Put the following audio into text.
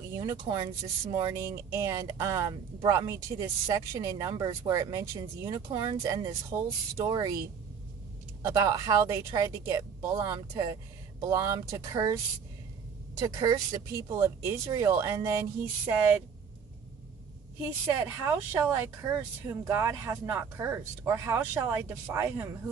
Unicorns this morning and brought me to this section in Numbers where it mentions unicorns and this whole story about how they tried to get Balaam to curse the people of Israel. And then he said, "How shall I curse whom God hath not cursed? Or how shall I defy him